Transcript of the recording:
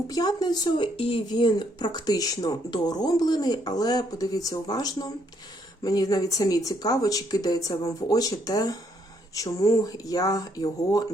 У п'ятницю, і він практично дороблений, але подивіться уважно, мені навіть самі цікаво, чи кидається вам в очі те, чому я його